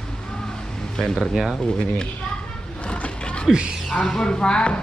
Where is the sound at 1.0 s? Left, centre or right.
Centre.